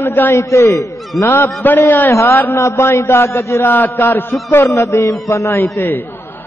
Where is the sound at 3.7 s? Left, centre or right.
Left.